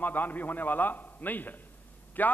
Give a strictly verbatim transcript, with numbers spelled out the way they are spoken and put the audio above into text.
समाधान भी होने वाला नहीं है। क्या?